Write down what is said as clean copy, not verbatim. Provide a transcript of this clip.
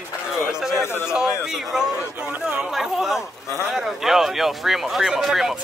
Yo, free him up, free him up, free him up.